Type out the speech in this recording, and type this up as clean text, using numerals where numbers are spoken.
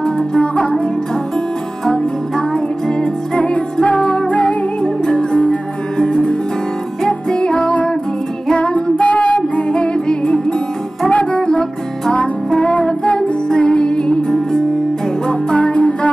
Title of United States Marines. If the Army and the Navy ever look on heaven's sea, they will find